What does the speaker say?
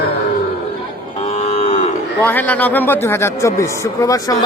1 November 2024 শুক্রবার সোমবার।